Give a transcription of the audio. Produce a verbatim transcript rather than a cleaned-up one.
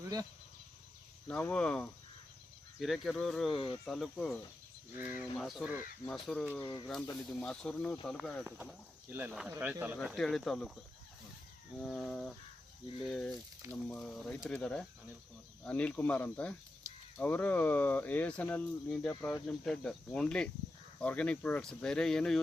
ನಾವು ಹಿರೇಕೆರೂರು ತಾಲೂಕು ಆ, ಮಾಸೂರು ಮಾಸೂರು ಗ್ರಾಮದಲ್ಲಿದ್ದೀವಿ. ಮಾಸೂರ್ನು ತಾಲೂಕು ಆಗತ್ತಲ್ಲ? ಇಲ್ಲ ಇಲ್ಲ, ರಟ್ಟೀಹಳ್ಳಿ ತಾಲೂಕು. ರಟ್ಟಿಹಳ್ಳಿ ತಾಲೂಕು. ಆ, ಇಲ್ಲಿ ನಮ್ಮ ರೈತರಿದ್ದಾರೆ, ಅನಿಲ್ ಕುಮಾರ್ ಅಂತ. ಅವರು A S N L India Private Limited only organic products, ಬೇರೆ ಏನು.